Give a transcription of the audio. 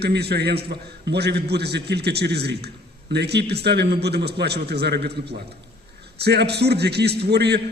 Комісію агентства може відбутися тільки через рік. На якій підставі ми будемо сплачувати заробітну плату? Це абсурд, який створює.